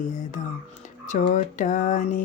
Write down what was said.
Chottani.